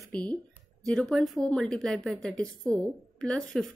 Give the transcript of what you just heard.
50, 0.4 multiplied by that is 4 plus 50.